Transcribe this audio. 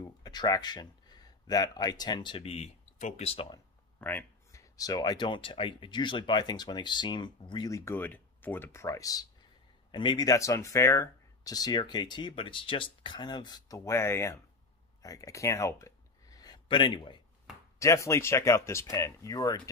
Attraction that I tend to be focused on, right? So I usually buy things when they seem really good for the price. And maybe that's unfair to CRKT, but it's just kind of the way I am. I can't help it. But anyway, definitely check out this pen. You are